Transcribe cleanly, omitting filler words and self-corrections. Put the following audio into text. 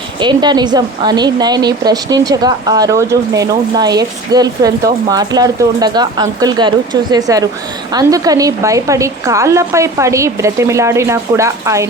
ఏంటా నిజం అని నయని ప్రశ్నించగా, ఆ రోజు నేను నా ఎక్స్ గర్ల్ ఫ్రెండ్తో మాట్లాడుతూ ఉండగా అంకుల్ గారు చూసేశారు. అందుకని భయపడి కాళ్ళపై పడి బ్రతిమిలాడినా కూడా ఆయన.